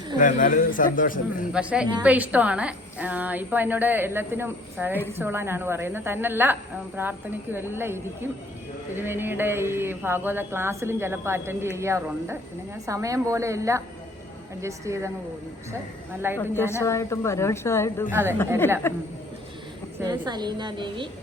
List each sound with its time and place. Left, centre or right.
0.2 s speech: left
1.5 s a woman's voice: centre
16.4 s a woman's voice: centre
18.1 s speech: centre
18.8 s a woman's voice: centre
20.0 s speech: centre